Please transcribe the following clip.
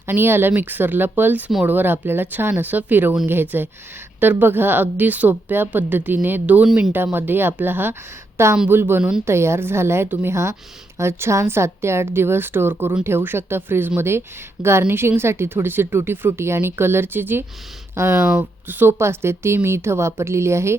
आणि याला मिक्सरला पल्स मोडवर आपल्याला छान असं फिरवून घ्यायचं आहे. तर बघा, अगदी सोप्या पद्धतीने 2 मिनटामध्ये आपला हा तांबूल बनवून तयार झाला आहे. तुम्ही हा छान 7 ते 8 दिवस स्टोअर करून ठेवू शकता फ्रीजमध्ये. गार्निशिंगसाठी थोडीशी टुटी फ्रुटी आणि कलरची जी सोप असते ती मी इथं वापरलेली आहे.